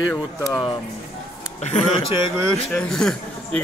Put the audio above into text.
Ut Ego, ego.